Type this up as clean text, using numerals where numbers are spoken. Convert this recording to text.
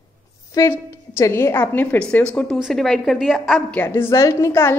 फिर चलिए आपने फिर से उसको 2 से डिवाइड कर दिया। अब क्या रिजल्ट निकालने।